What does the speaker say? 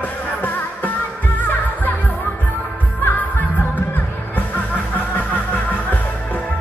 สายบ้านนามาอยู่กรุงฝากมาทุ่งลุยนะ